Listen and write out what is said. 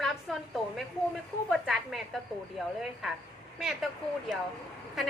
รับส่วนโตแม่ครู่แม่ครู่บ่จัดแม่ตะตูเดียวเลยค่ะ แม่ตะคู่เดียวข